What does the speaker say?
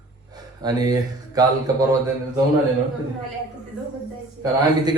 आणि काल का परवा त्यांनी जाऊन आले ना? आले आता ते दोघंच जायचे. कारण आम्ही तिकडे.